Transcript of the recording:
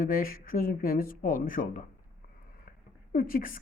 5 çözüm kümemiz olmuş oldu. 3x.